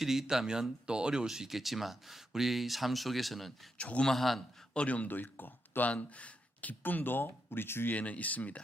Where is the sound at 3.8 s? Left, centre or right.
Left.